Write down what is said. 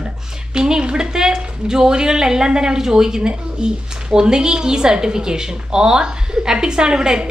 പിന്നെ ഇവിടുത്തെ ജോലികളിലെല്ലാം തന്നെ അവർ ചോദിക്കുന്നത് ഈ ഒന്നുകിൽ ഈ certification or epics ആണ് ഇവിടെ.